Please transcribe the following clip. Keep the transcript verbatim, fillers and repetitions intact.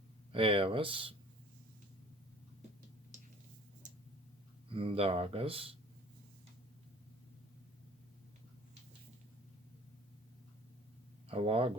Евас. Дагас. Лагус.